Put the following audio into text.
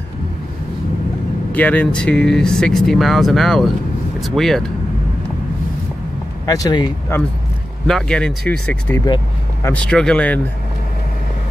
Getting to 60 miles an hour. It's weird. Actually, I'm not getting to 60, but I'm struggling.